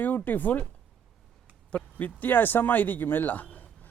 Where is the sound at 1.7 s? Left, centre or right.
Left.